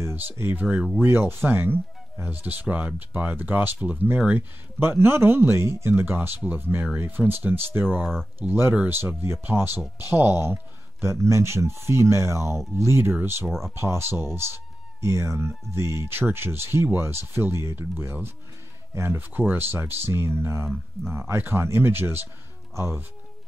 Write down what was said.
Is a very real thing, as described by the Gospel of Mary, but not only in the Gospel of Mary. For instance, there are letters of the Apostle Paul that mention female leaders or apostles in the churches he was affiliated with. And of course, I've seen icon images of